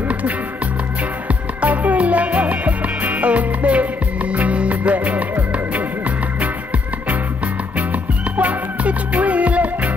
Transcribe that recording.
Of love, oh baby. What it really.